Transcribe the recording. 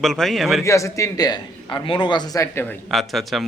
ইকবাল ভাই? মুরগি আছে তিনটে আর মোরগ আছে চারটে ভাই। আচ্ছা আচ্ছা।